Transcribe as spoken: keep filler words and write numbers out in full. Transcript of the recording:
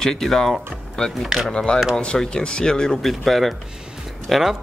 Check it out. Let me turn the light on so you can see a little bit better. And after